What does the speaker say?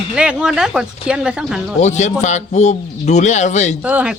เลขงวดได้ก็เขียนไว้ทั้งหันโลด โอ้ เขียนฝากปู่ดูแลไว้ เออ ให้